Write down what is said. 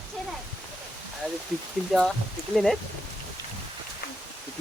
अरे पिकतील तेव्हा, पिकले नाहीत.